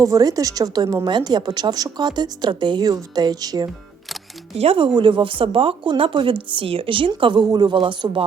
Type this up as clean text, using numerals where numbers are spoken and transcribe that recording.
Говорити, що в той момент я почав шукати стратегію втечі. Я вигулював собаку на повідці, жінка вигулювала собаку.